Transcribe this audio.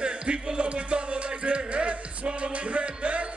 People always follow like that, swallowing red.